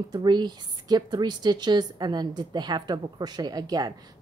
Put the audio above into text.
3, skip 3 stitches, and then did the half double crochet again.